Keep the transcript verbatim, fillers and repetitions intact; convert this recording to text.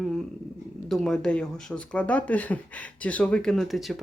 Думаю, де його що складати, чи що викинути, чи.